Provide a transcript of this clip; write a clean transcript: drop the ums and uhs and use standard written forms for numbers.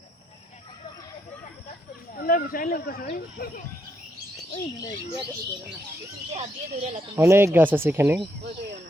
অনেক গাছ আছে এখানে।